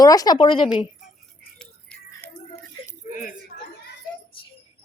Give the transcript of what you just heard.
দৌড়াস না, পড়ে যাবি।